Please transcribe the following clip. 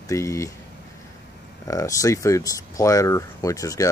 The seafood platter, which has got